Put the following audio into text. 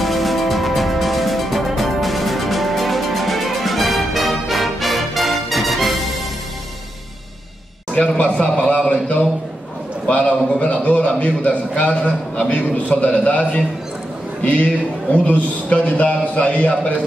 Quero passar a palavra então para o governador, amigo dessa casa, amigo do Solidariedade e um dos candidatos aí à presidência.